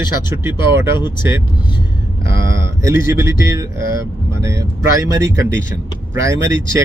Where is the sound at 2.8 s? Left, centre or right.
Centre.